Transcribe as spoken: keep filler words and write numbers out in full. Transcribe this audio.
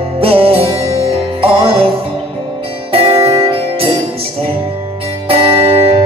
Back on earth to stand.